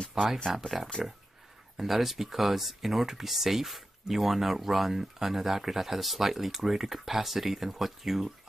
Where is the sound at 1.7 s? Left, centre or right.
Centre.